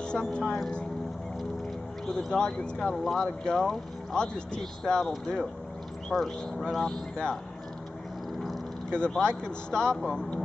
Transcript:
Sometimes with a dog that's got a lot of go, I'll just teach that'll do first, right off the bat. Because if I can stop them,